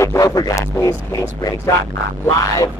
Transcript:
Joe for JaspysCaseBreaks.com live.